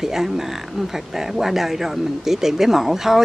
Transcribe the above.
Thì An mà ông Phật đã qua đời rồi, mình chỉ tìm cái mộ thôi.